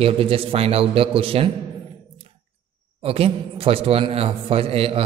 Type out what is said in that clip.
You have to just find out the question. Okay, first one,